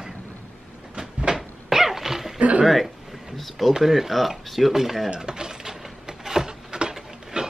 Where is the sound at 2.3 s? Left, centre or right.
Right.